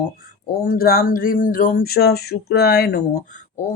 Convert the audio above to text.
ওম drum দ্রিম দ্রোম স শুক্রায় নম। ওম।